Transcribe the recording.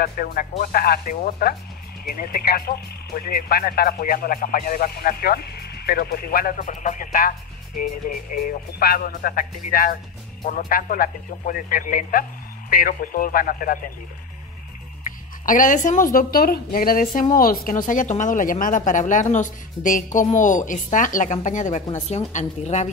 Hacer una cosa, hace otra, y en este caso, pues van a estar apoyando la campaña de vacunación, pero pues igual hay otro personal que está ocupado en otras actividades, por lo tanto la atención puede ser lenta, pero pues todos van a ser atendidos. Agradecemos, doctor, le agradecemos que nos haya tomado la llamada para hablarnos de cómo está la campaña de vacunación antirrábica.